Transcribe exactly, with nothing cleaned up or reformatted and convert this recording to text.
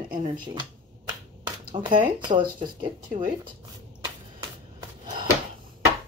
Energy. Okay, so let's just get to it.